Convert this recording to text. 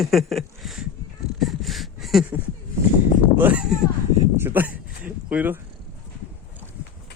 Şurada kuyruk.